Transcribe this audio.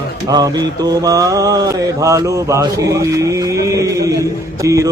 আমি তোমায় ভালোবাসি। চির।